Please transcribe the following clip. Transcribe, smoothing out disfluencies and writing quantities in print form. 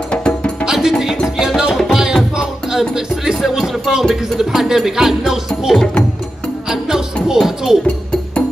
I did the interview alone via phone. The solicitor was on the phone because of the pandemic. I had no support. I had no support at all.